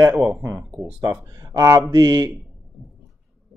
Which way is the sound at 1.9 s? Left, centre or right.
Right.